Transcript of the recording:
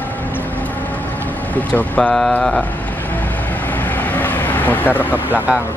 Dicoba muter ke belakang.